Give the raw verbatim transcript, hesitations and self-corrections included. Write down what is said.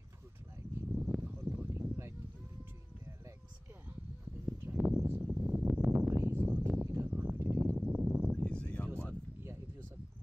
Put like the whole body right in between their legs Yeah. and then they drag it. But he's not. He don't know how to do it. If He's a young one. was Yeah, if it was a.